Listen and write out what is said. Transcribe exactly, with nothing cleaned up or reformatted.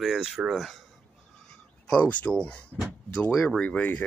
It is for a postal delivery vehicle.